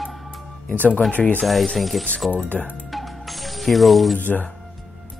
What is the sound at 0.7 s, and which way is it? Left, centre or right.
Speech, left.